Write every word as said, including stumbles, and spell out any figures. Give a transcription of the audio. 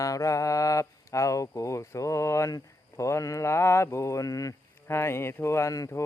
รับเอากุศลผลลาบุญให้ทวนท